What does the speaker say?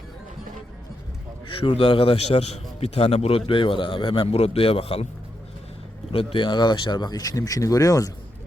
Şurada arkadaşlar bir tane Broadway var abi. Hemen Broadway'e bakalım. Broadway arkadaşlar, bak içini içini görüyor musunuz?